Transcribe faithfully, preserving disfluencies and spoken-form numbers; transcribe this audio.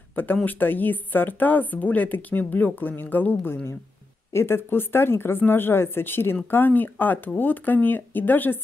потому что есть сорта с более такими блеклыми, голубыми. Этот кустарник размножается черенками, отводками и даже